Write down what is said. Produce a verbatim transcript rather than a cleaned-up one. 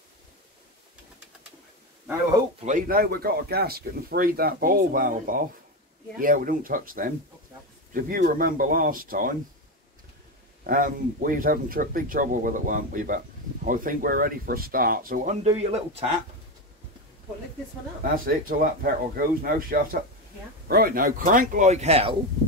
Now, hopefully, now we've got a gasket and freed that ball valve off. Yeah. Yeah, we don't touch them. Okay. If you remember last time, um, we was having tr big trouble with it, weren't we? But I think we're ready for a start. So undo your little tap. Well, lift this one up. That's it, till that petrol goes. Now shut up. Yeah. Right, now crank like hell.